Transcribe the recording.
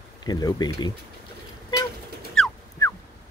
Hello, baby.